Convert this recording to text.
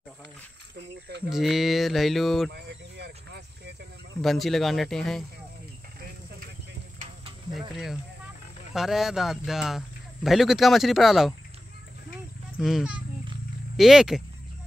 जी लैलू बंसी लगाने डटे हैं, देख रहे हो। अरे दादा भैलू कितना मछली पड़ा लाओ? एक।